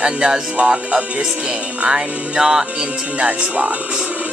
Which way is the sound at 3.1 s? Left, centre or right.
Right.